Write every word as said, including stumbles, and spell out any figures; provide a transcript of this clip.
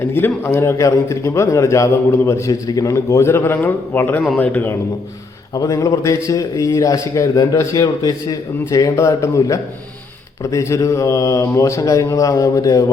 എങ്കിലും അങ്ങനെയൊക്കെ ഇറങ്ങിത്തിരിക്കുമ്പോൾ നിങ്ങളുടെ ജാതകം കൂടി ഒന്ന് പരിശോധിച്ചിരിക്കുന്നതാണ്. ഗോചരഫലങ്ങൾ വളരെ നന്നായിട്ട് കാണുന്നു. അപ്പോൾ നിങ്ങൾ പ്രത്യേകിച്ച് ഈ രാശിക്കാർ, ധനുരാശിക്കാർ പ്രത്യേകിച്ച് ഒന്നും ചെയ്യേണ്ടതായിട്ടൊന്നുമില്ല. പ്രത്യേകിച്ചൊരു മോശം കാര്യങ്ങൾ മറ്റേ.